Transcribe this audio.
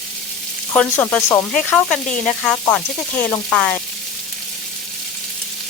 คนส่วนผสมให้เข้ากันดีนะคะ ก่อนที่จะเทลงไป